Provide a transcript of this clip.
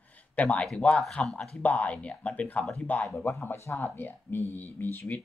แต่หมายถึงว่าคำอธิบายเนี่ยมันเป็นคำอธิบายเหมือนว่าธรรมชาติเนี่ยมีชีวิต